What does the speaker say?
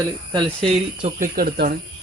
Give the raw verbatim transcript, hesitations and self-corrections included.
Thalassery ചൊക്ലിക്കടുത്താണ്.